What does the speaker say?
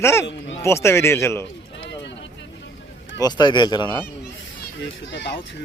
না, বস্তায় বেঁধে গেছিল, বস্তায় দিয়েছিল না। এই সুতা তাও।